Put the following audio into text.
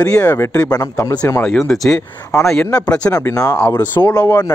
பெரிய வெற்றி பயணம் தமிழ் சினிமாவில் இருந்துச்சு. ஆனால் என்ன பிரச்சனை அப்படின்னா, அவர் சோலோவாக